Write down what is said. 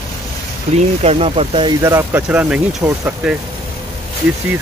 Clean करना पड़ता है। इधर आप कचरा नहीं छोड़ सकते, इस चीज़।